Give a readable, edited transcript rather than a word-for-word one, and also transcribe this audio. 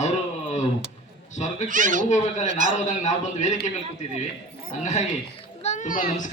ಅವರು ಸ್ವರ್ಗಕ್ಕೆ ಹೋಗ್ಬೇಕಾದ್ರೆ ನಾವು ಹೋದಂಗೆ ನಾವು ಬಂದು ವೇದಿಕೆ ಮೇಲೆ ಕೂತಿದ್ದೀವಿ. ಹಂಗಾಗಿ ತುಂಬಾ ನಮಸ್ಕಾರ.